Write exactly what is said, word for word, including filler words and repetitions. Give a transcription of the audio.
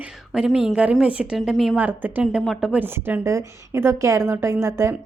ഒരു മീൻ കറിയും വെച്ചിട്ടുണ്ട്, മീൻ വറുത്തിട്ടുണ്ട്, മുട്ട പൊരിച്ചിട്ടുണ്ട്. ഇതൊക്കെയായിരുന്നു കേട്ടോ ഇന്നത്തെ.